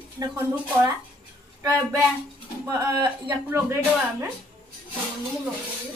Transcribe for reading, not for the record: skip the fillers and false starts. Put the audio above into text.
ଦେଖନ୍ତୁ କଳା। ତ ଏବେ ୟାକୁ ଲଗେଇଦେବା ଆମେ। ମୁଁ ଲଗେଇବି।